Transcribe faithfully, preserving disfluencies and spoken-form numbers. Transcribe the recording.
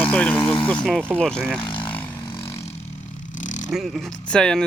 Моторів воздушного охолодження. Це я не